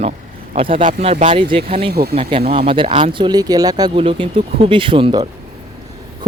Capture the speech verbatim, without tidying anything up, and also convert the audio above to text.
অর্থাৎ আপনার বাড়ি যেখানেই হোক না কেন, আমাদের আঞ্চলিক এলাকাগুলো কিন্তু খুবই সুন্দর।